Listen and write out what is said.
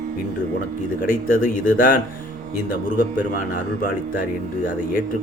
இன்று உனக்கு இது கிடைத்தது, இதுதான் இந்த முருகப்பெருமான் அருள்பாலித்தார் என்று அதை.